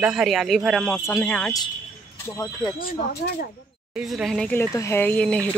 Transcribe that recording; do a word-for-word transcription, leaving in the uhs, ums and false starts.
हरियाली भरा मौसम है आज, बहुत ही अच्छा। रहने के लिए तो है ये नेहरू।